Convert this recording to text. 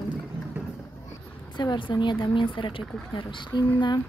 Za bardzo nie jada mięsa, raczej kuchnia roślinna.